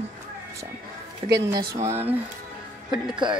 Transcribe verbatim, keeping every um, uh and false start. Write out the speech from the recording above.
So we're getting this one. Put it in the cart.